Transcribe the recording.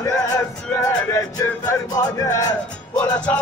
Siwerek fermane.